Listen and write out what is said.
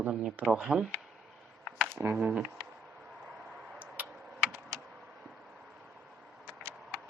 Prochem.